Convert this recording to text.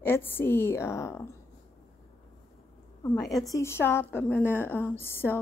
Etsy, on my Etsy shop. I'm gonna sell